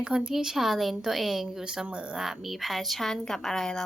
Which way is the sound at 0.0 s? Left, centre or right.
Centre.